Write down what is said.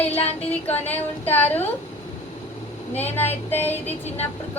ఇలాంటిది కొనే ఉంటారు. నేనైతే ఇది చిన్నప్పుడు.